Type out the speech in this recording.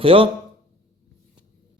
고요.